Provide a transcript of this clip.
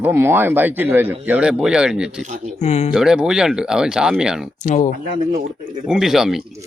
അപ്പൊ മോൻ ബൈക്കിൽ വരും, എവിടെ പൂജ കഴിഞ്ഞിട്ട്. എവിടെ പൂജ ഉണ്ട്, അവൻ സ്വാമിയാണ്, ഉമ്പി സ്വാമി.